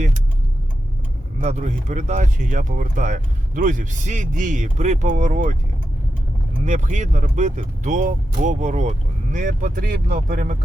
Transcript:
На другій передачі я повертаю. Друзі, всі дії при повороті необхідно робити до повороту. Не потрібно перемикати.